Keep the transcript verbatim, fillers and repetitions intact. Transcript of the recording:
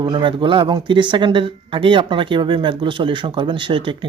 ম্যাথগুলো এবং তিরিশ সেকেন্ডের আগেই আপনারা কীভাবে ম্যাথগুলো সলিউশন করবেন সেই টেকনিক।